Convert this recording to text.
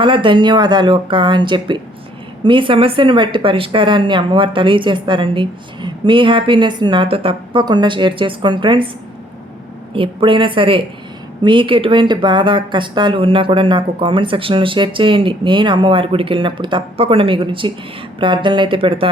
ధన్యవాదాలు అక్క అని చెప్పి మీ సమస్యను బట్టి పరిష్కారాన్ని అమ్మవారు తెలియజేస్తారండి. మీ హ్యాపీనెస్ నాతో తప్పకుండా షేర్ చేసుకోండి ఫ్రెండ్స్. ఎప్పుడైనా సరే మీకు ఎటువంటి బాధ కష్టాలు ఉన్నా కూడా నాకు కామెంట్ సెక్షన్లో షేర్ చేయండి. నేను అమ్మవారి గుడికి వెళ్ళినప్పుడు తప్పకుండా మీ గురించి ప్రార్థనలు అయితే పెడతాను.